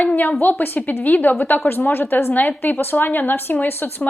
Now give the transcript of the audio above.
В описі під відео ви також зможете знайти посилання на всі мої соцмережі.